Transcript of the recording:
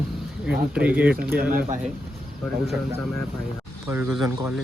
Entry gate केलं. Map आहे. फर्ग्युसनचा map आहे. Fergusson college.